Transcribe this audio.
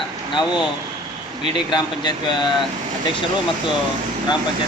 ನಾವು ಬಿಡಿ ಗ್ರಾಮ ಪಂಚಾಯತ್ ಅಧ್ಯಕ್ಷರು ಮತ್ತು ಗ್ರಾಮ ಪಂಚಾಯತ್.